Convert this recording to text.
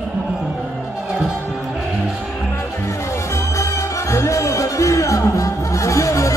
Que Dios los bendiga. Que Dios los